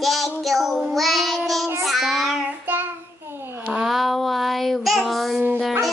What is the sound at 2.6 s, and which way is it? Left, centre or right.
Child singing, right.